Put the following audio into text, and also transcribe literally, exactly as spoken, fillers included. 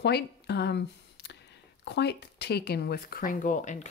Quite, um, quite taken with Kringle and